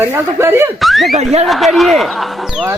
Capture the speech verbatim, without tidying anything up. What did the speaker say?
ઘડિયાળ તો પહેરીએ. એટલે ઘડિયાળ તો પહેરીએ.